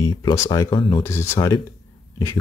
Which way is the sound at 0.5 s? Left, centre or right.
Centre.